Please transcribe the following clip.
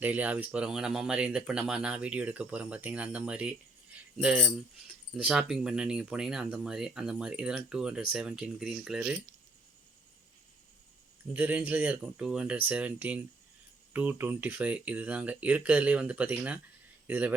Daily office போகிறவங்க நம்ம மாதிரி இந்த இப்போ நான் வீடியோ எடுக்க போகிறோம் பார்த்தீங்கன்னா, அந்த மாதிரி இந்த இந்த ஷாப்பிங் பண்ண நீங்கள் போனீங்கன்னா அந்த மாதிரி இதெல்லாம் 217 க்ரீன் கலரு. இந்த ரேஞ்சில் தான் இருக்கும். 217, 225 இதுதாங்க இருக்கிறதுலே வந்து பார்த்திங்கன்னா இதில்.